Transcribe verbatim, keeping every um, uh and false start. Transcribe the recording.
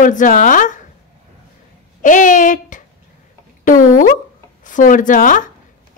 Za eight, two four za.